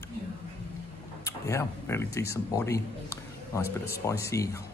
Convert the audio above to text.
Yeah, fairly decent body. Nice bit of spicy.